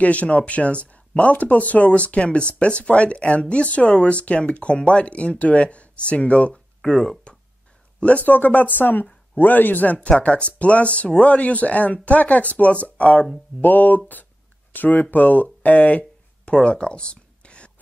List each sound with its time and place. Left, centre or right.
0.0 s speech: left
6.5 s a sound: centre
8.0 s speech: left
9.9 s speech: left
13.6 s speech: left